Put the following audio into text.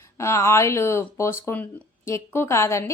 Oil ఎక్కువ కాదండి.